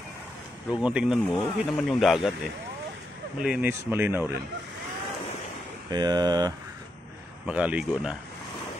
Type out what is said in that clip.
Pero kung tingnan mo, okay naman yung dagat eh. Malinis, malinaw rin. Kaya makaligo na.